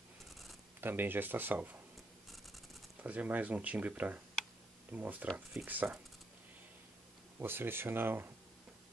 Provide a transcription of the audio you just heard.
Também já está salvo. Vou fazer mais um timbre para demonstrar, fixar. Vou selecionar.